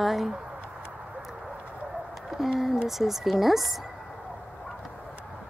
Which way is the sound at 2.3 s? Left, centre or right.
Centre.